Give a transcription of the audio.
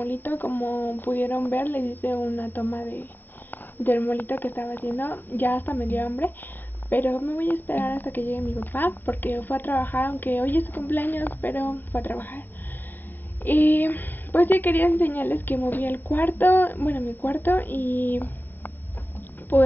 Molito, como pudieron ver, les hice una toma del molito que estaba haciendo. Ya hasta me dio hambre, pero me voy a esperar hasta que llegue mi papá, porque fue a trabajar, aunque hoy es su cumpleaños, pero fue a trabajar. Y pues sí, quería enseñarles que moví el cuarto, bueno, mi cuarto, y